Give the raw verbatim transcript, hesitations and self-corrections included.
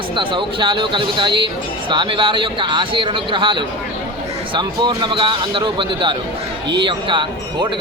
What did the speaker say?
సమస్త సౌఖ్యాలు కలుగుతాయి. స్వామివారి యొక్క ఆశీర్నుగ్రహాలు సంపూర్ణముగా అందరూ పొందుతారు. ఈ యొక్క కోటి.